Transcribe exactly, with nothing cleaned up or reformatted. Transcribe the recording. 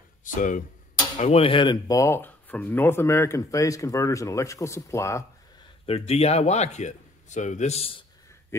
So I went ahead and bought from North American Phase Converters and Electrical Supply their D I Y kit. So this